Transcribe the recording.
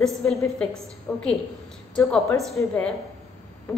This will be fixed. Okay, जो copper strip है।